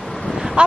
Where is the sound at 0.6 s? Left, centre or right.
Right.